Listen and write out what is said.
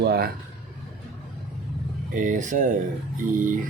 Acer E